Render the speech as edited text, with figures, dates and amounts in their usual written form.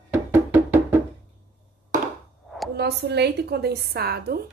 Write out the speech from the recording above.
O nosso leite condensado.